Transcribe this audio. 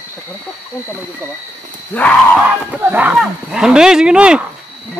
Hindi, sige na eh.